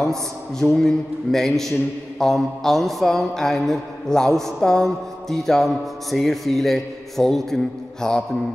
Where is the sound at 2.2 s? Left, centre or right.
Centre.